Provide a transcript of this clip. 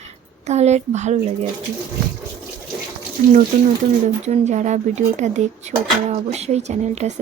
তাহলে ভালো লাগে আর কি। নতুন নতুন লোকজন যারা ভিডিওটা দেখছো তারা অবশ্যই চ্যানেলটা।